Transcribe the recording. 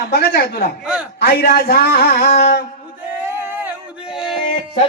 बघायचं का तुला? आई राजा. उदे उदे.